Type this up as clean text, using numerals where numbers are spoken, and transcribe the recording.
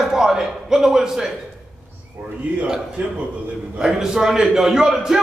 Part of that. What know what it says? For ye are the temple of the living God. I can discern it. Now you are the temple.